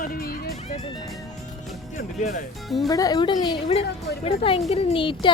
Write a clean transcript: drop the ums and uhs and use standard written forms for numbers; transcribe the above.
ഇവിടെ ഭയങ്കര നീറ്റാ.